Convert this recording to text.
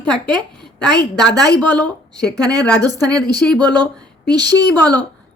থাকে। তাই দাদাই বলো, সেখানে রাজস্থানের ইসেই বলো, পিসিই বলো।